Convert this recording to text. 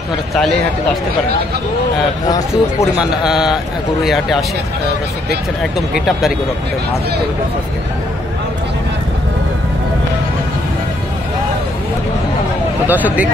আপনারা চাইলে এই হাটে আসতে পারেন। প্রচুর পরিমাণ গরু এই হাটে আসে। দর্শক দেখছেন একদম গেট আপ দাঁড়িয়ে গরু আপনাদের মাঝে তুলে ধরছে আজকে। তো দর্শক।